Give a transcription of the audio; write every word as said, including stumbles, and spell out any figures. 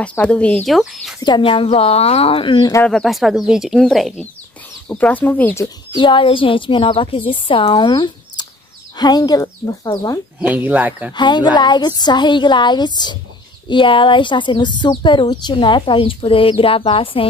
Participar do vídeo. Isso aqui é a minha avó, ela vai participar do vídeo em breve. O próximo vídeo. E olha, gente, minha nova aquisição. Hang... Por favor. Ring Light. Ring Light, Ring Light. E ela está sendo super útil, né? Pra gente poder gravar sem